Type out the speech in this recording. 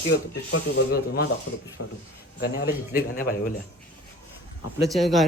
होतो पुष्पा 2 बघत होतो, मग दाखवतो पुष्पा 2. गण्यावाले घेतले, गण्या भाईवाल्या आपल्या गाडी.